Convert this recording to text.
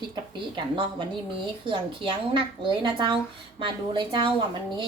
พริกกะปิกั๋นเนาะ วันนี้มีเครื่องเคียงนักเลยนะเจ้า มาดูเลยเจ้าว่ามันมี